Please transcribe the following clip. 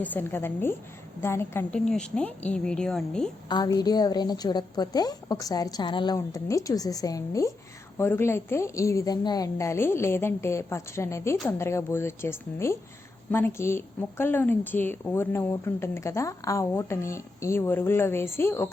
చేశాను కదండి, దానికి కంటిన్యూషనే ఈ వీడియో అండి. ఆ వీడియో ఎవరైనా చూడకపోతే ఒకసారి ఛానల్లో ఉంటుంది, చూసేసేయండి. ఒరుగులైతే ఈ విధంగా ఎండాలి, లేదంటే పచ్చడి అనేది తొందరగా బూజొచ్చేస్తుంది. మనకి ముక్కల్లో నుంచి ఊరిన ఊట ఉంటుంది కదా, ఆ ఊటని ఈ ఒరుగుల్లో వేసి ఒక